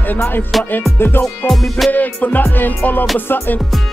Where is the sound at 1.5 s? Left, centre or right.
Centre.